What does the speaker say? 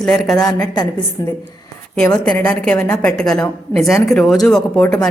కదా అన్నట్టు అనిపిస్తుంది. ఏవో తినడానికి ఏమైనా పెట్టగలం. నిజానికి రోజు ఒక పూట.